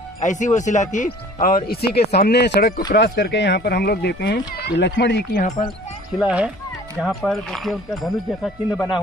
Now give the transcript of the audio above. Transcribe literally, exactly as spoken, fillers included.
ऐसी वो शिला थी। और इसी के सामने सड़क को क्रॉस करके यहाँ पर हम लोग देखते हैं ये लक्ष्मण जी की यहाँ पर शिला है, जहाँ पर देखिए उनका धनुष जैसा चिन्ह बना।